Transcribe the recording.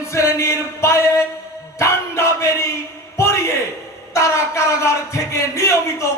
শ্রেণীর পায়ে ডান্ডা বেরি পরিয়ে তারা কারাগার থেকে নিয়মিত।